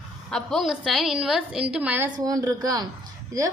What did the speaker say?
அப்போது உங்கள் sine inverse into minus one இருக்கா? இதை.